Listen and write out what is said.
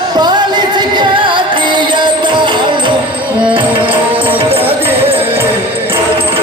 Policy ಖ್ಯಾತಿಯ ತಾಳು.